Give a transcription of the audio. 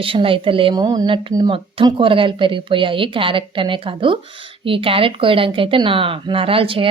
అయితే లేము. ఉన్నట్టుండి మొత్తం కూరగాయలు పెరిగిపోయాయి. క్యారెట్ అనే కాదు, ఈ క్యారెట్ కోయడానికి అయితే నా నరాలు.